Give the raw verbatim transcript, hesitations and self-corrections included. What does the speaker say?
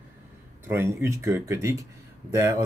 Trollin ügykölködik, de.